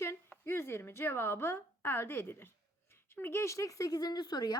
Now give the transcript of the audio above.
120 cevabı elde edilir. Şimdi geçtik 8. soruya.